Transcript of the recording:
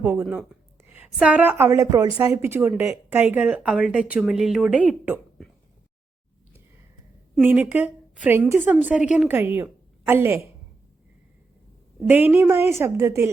പോകുന്നു. സാറ അവളെ പ്രോത്സാഹിപ്പിച്ചുകൊണ്ട് കൈകൾ അവളുടെ ചുമലിലൂടെ ഇട്ടു. നിനക്ക് ഫ്രഞ്ച് സംസാരിക്കാൻ കഴിയും, അല്ലേ? ദയനീയമായ ശബ്ദത്തിൽ.